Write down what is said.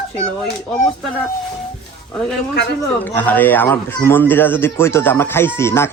ছিল ওই অবস্থাটা অনেক এমন ছিল। আরে আমার সুমন্দিরা যদি কইতো যে আমরা খাইছি না।